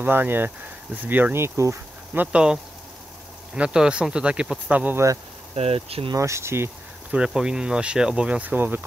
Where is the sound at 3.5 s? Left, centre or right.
Centre.